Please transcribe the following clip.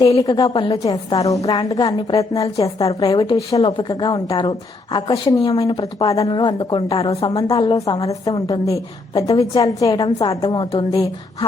తేలికగా పనులు చేస్తారు. గ్రాండ్గా అన్ని ప్రయత్నాలు చేస్తారు. ప్రైవేటు విషయాలు ఓపికగా ఉంటారు. ఆకర్షణీయమైన ప్రతిపాదనలు అందుకుంటారు. సంబంధాల్లో సామరస్యం ఉంటుంది. పెద్ద విజయాలు చేయడం సాధ్యమవుతుంది.